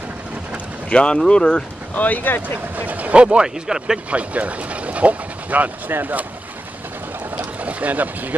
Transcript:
John Reuter. Oh, you gotta take a picture. Oh boy, he's got a big pike there. Oh, John, stand up. Stand up, 'cause you